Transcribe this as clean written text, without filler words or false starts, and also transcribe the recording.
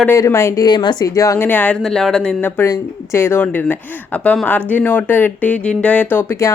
ഒരു മൈൻഡ് ഗെയിമാണ് സിജോ. അങ്ങനെ ആയിരുന്നല്ലോ അവിടെ നിന്നപ്പോഴും ചെയ്തുകൊണ്ടിരുന്നത്. അപ്പം അർജുനോട്ട് കിട്ടി ജിന്റോയെ തോപ്പിക്കാൻ.